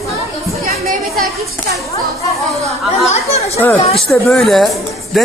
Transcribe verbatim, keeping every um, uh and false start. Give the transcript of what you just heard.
Hocam Mehmet Akif şarkısı. Evet, işte böyle.